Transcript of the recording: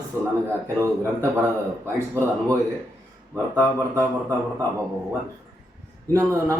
ನನಗೆ ಕೆಲವು ಗ್ರಂಥ ಪಾಯಿಂಟ್ಸ್ ಬರೋದು ಅನುಭವ ಇದೆ. ಬರ್ತಾ ಬರ್ತಾ ಬರ್ತಾ ಬರ್ತಾ ಅಬ್ಬಬ್ಬಬ್ಬ. ಇನ್ನೊಂದು ನಮ್ಮ.